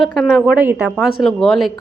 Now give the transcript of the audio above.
కన్నా కూడా ఈ టపాసుల గోల.